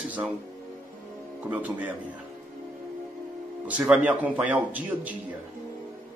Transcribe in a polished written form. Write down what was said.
Decisão, como eu tomei a minha. Você vai me acompanhar o dia a dia.